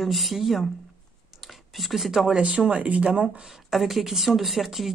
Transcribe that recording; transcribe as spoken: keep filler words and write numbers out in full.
Jeunes filles, puisque c'est en relation, évidemment, avec les questions de fertilité.